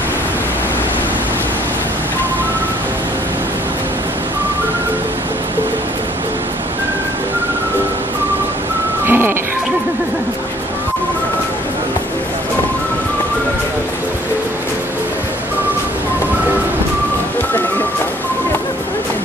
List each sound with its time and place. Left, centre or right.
9.0 s music: right